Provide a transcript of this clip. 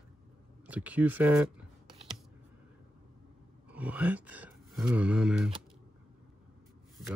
It's a Cufant. What? I don't know, man.